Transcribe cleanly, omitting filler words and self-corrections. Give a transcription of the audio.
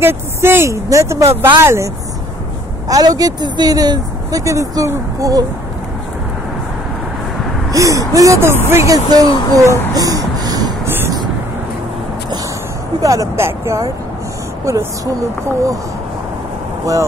Get to see nothing but violence. I don't get to see this. Look at the swimming pool. Look at the freaking swimming pool. You got a backyard with a swimming pool. Well,